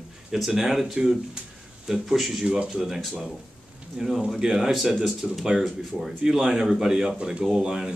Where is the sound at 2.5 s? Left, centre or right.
Centre.